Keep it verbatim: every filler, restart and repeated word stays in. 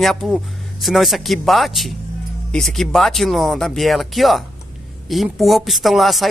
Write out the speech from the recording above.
Pro, senão isso aqui bate, isso aqui bate no, na biela aqui, ó, e empurra o pistão lá, sai.